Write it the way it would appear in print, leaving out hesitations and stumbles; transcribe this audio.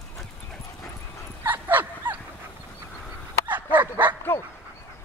Go, Go!